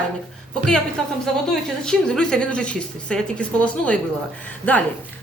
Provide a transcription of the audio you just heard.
Поки я пішла там за водою чи за чим, дивлюся, він вже чистий. Все, я тільки сполоснула і вилила. Далі.